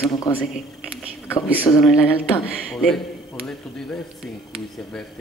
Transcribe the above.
Sono cose che ho vissuto nella realtà. Ho letto dei versi in cui si avverte